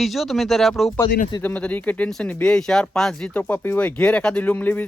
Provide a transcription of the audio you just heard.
જો તમે તારે આપણે ઉપાધિ નથી, તમે તારે કઈ ટેન્શન નહીં. 2, 4, 5 જી ત્રોપા પીવાય, ઘેર એકાદી લૂમ લેવી.